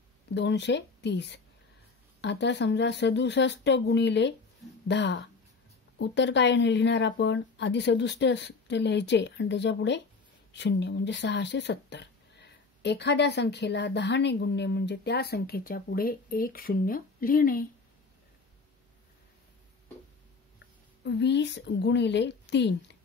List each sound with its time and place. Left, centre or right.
0.3 s speech: left
20.5 s speech: left